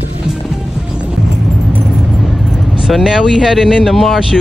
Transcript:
So now we heading into Marshall.